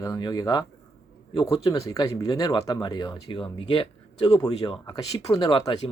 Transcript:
여기가 요 고점에서 여기까지 밀려 내려왔단 말이에요. 지금 이게 적어 보이죠? 아까 10% 내려왔다. 지금.